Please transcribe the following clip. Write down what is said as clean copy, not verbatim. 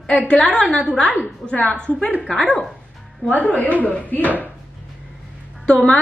Claro, al natural. O sea, súper caro. 4 euros, tío.